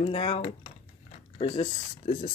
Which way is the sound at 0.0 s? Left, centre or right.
Left.